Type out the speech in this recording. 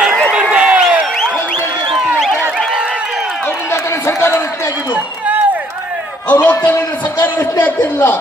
ಅವರಿಂದ ತಾನೇ ಸರ್ಕಾರ ರಚನೆ ಆಗಿದ್ದು. ಅವ್ರು ಹೋಗ್ತಾರೆ ಅಂದ್ರೆ ಸರ್ಕಾರ ರಚನೆ ಆಗ್ತಿರ್ಲಿಲ್ಲ.